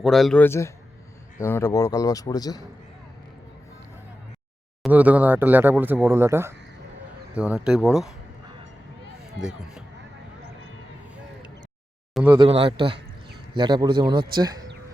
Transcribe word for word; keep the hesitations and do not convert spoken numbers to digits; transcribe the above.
Crocodile রয়েছে এবং একটা বড় কালবাস পড়েছে। বন্ধুরা দেখুন, আর একটা ল্যাটা পড়েছে, বড় ল্যাটা, তো অনেকটাই বড়। দেখুন বন্ধুরা, দেখুন আরেকটা ল্যাটা পড়েছে মনে হচ্ছে।